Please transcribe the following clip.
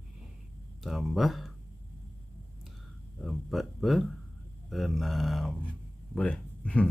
Tambah 4/6. Boleh?